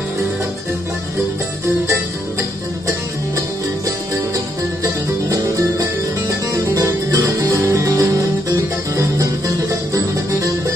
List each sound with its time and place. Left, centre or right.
6.2 s music: right